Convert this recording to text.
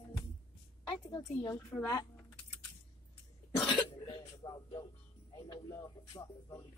I think I'm too young for that.